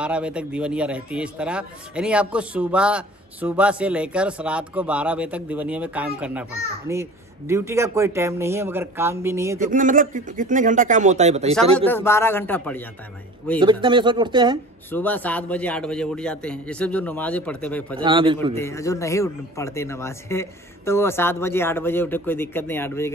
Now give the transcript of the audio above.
12 बजे तक दीवानिया रहती है इस तरह। यानी आपको सुबह सुबह से लेकर रात को 12 बजे तक दीवानिया में काम करना पड़ता है। यानी ड्यूटी का कोई टाइम नहीं है, मगर काम भी नहीं है। तो कितने मतलब कितने घंटा काम होता है बताइए? समय 10-12 घंटा पड़ जाता है भाई। वही सुबह कितने बजे उठते हैं? सुबह 7 बजे 8 बजे उठ जाते हैं। जैसे जो नमाजें पढ़ते हैं भाई फजर पढ़ते हैं, जो नहीं पढ़ते नमाजें तो वो 7 बजे 8 बजे उठे, कोई दिक्कत नहीं, 8 बजे।